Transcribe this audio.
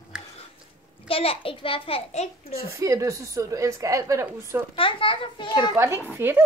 Den er i hvert fald ikke blød. Sofia, du er så sød. Du elsker alt, hvad der er usundt. Kom så, Sofia. Kan du godt lide fedtet?